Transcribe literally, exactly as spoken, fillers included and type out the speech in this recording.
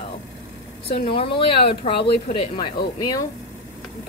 So normally I would probably put it in my oatmeal.